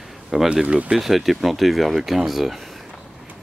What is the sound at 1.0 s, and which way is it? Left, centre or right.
Speech, centre.